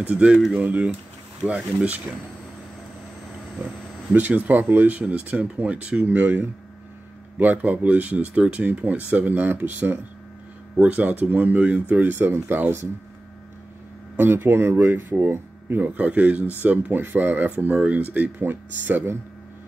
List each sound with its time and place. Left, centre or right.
0.1 s speech: right
4.1 s speech: right
14.1 s speech: right
15.8 s speech: right